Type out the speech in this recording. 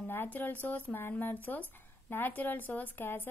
Natural source, man-made source. Natural source gases.